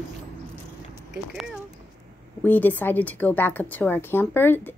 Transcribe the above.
Good girl. We decided to go back up to our camper.